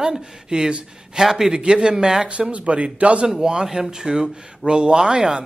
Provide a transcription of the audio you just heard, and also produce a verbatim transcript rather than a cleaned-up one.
He's happy to give him maxims, but he doesn't want him to rely on